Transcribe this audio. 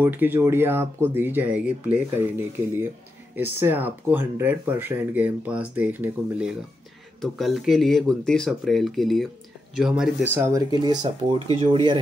की जोड़ियाँ आपको दी जाएगी प्ले करने के लिए, इससे आपको 100% गेम पास देखने को मिलेगा। तो कल के लिए 29 अप्रैल के लिए जो हमारी दिसावर के लिए सपोर्ट की जोड़ियाँ।